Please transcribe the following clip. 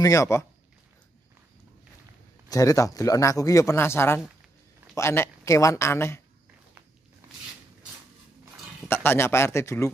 Ini apa? Jare toh, delok aku ki ya penasaran. Kok enek kewan aneh. Tak tanya Pak RT dulu.